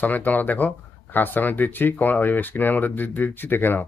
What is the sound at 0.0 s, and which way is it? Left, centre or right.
Speech, left.